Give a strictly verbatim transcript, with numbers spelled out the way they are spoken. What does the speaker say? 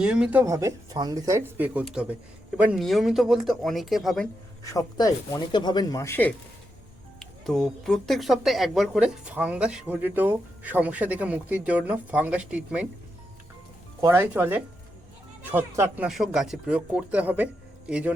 নিয়মিতভাবে fungicide spray করতে হবে। এবার নিয়মিত বলতে অনেকে ভাবেন সপ্তাহে, অনেকে ভাবেন মাসে। তো প্রত্যেক সপ্তাহে একবার করে ফাঙ্গাস ঘটিত সমস্যা থেকে মুক্তির জন্য ফাঙ্গাস ট্রিটমেন্ট করাই চলে। ছত্রাকনাশক গাছে প্রয়োগ করতে হবে। এই জন্য।